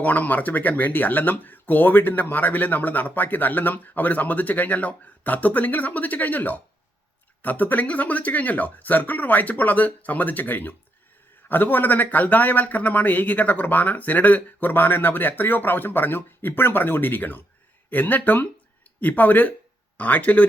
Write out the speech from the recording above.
കോണം മറച്ചു വെക്കാൻ വേണ്ടിയല്ലെന്നും കോവിഡിന്റെ മറവിൽ നമ്മൾ നടപ്പാക്കിയതല്ലെന്നും അവർ സമ്മതിച്ചു കഴിഞ്ഞല്ലോ. തത്വത്തിലെങ്കിലും സമ്മതിച്ചു കഴിഞ്ഞല്ലോ. തത്വത്തിലെങ്കിലും സമ്മതിച്ചു കഴിഞ്ഞല്ലോ. സർക്കുലർ വായിച്ചപ്പോൾ അത് സമ്മതിച്ചു കഴിഞ്ഞു. അതുപോലെ തന്നെ കൽദായവൽക്കരണമാണ് ഏകീകൃത കുർബാന, സിനഡ് കുർബാന എന്ന് അവർ എത്രയോ പ്രാവശ്യം പറഞ്ഞു, ഇപ്പോഴും പറഞ്ഞുകൊണ്ടിരിക്കണം. എന്നിട്ടും ഇപ്പം അവർ ആഴ്ചയിൽ